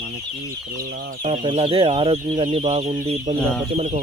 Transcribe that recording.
మనకి పిల్ల పిల్ల అదే ఆరోగ్యంగా అన్ని బాగుంది, ఇబ్బంది లేకపోతే మనకి.